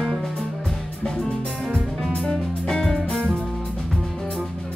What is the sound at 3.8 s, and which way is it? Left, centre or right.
Music, centre.